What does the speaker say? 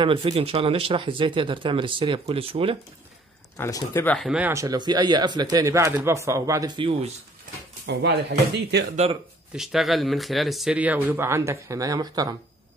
نعمل فيديو ان شاء الله نشرح إزاي تقدر تعمل السيريا بكل سهولة علشان تبقى حماية، عشان لو في اي قفله تاني بعد البفه أو بعد الفيوز أو بعد الحاجات دي تقدر تشتغل من خلال السيريا ويبقى عندك حماية محترمه.